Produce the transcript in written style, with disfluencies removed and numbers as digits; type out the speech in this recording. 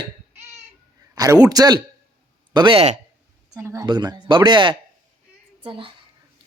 अरे उठ, चल बाबे. चला. बघ ना बाबड्या. चला.